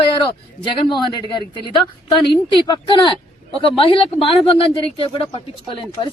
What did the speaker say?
పోయారో జగన్మోహన్ రెడ్డి గారికి తెలీదా? తన ఇంటి పక్కన ఒక మహిళకు మానభంగం జరిగితే కూడా పట్టించుకోలేని పరిస్థితి.